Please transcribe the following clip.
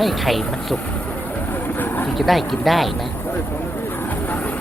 ให้ไข่มันสุก จึงจะได้กินได้นะ